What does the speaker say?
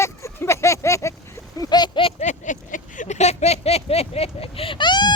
ก เบรก เบรก เบรก